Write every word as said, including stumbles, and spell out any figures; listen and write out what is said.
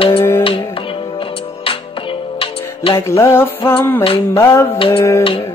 Like love from a mother.